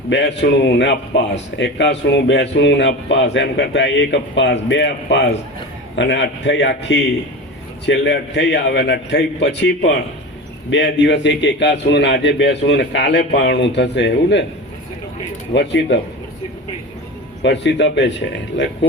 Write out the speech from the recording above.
બેસણું ને અપવાસ, એકાસણું, બેસણું ને અપવાસ, એમ કરતાં એક અપવાસ, બે અપવાસ અને અઠ્ઠાઈ આખી, છેલ્લે અઠ્ઠાઈ આવે અને અઠ્ઠાઈ પછી પણ 2 દિવસ એક એકાસણું ને આજે બેસણું ને કાલે પારણું થશે, એવું ને? વર્ષી તપ, વર્ષી તપે છે એટલે ખૂબ.